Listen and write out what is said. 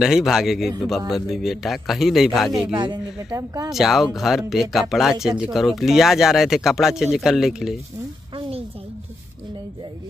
नहीं भागेगी मम्मी बेटा, कहीं नहीं भागेगी। भागेंगे बेटा, हम कहाँ जाओ घर पे कपड़ा चेंज करो। लिया जा रहे थे कपड़ा चेंज करने के लिए। हम नहीं जाएंगे। नहीं जाएगी।